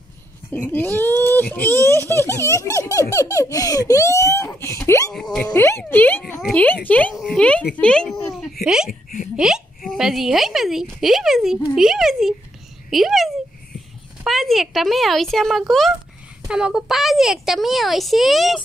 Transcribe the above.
পাজি হই পাজি এই পাজি এই পাজি এই পাজি পাজি একটা মেয়ে হইছে আমাগো, আমাগো পাজি একটা মেয়ে হইছে।